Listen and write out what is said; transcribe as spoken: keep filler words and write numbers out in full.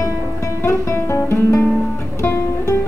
(no speech)